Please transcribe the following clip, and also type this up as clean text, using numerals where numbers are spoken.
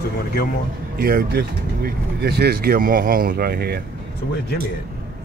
Still going to Gilmore? Yeah, this is Gilmore Homes right here. So where's Jimmy at?